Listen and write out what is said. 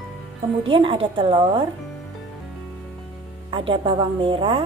Kemudian ada telur, ada bawang merah.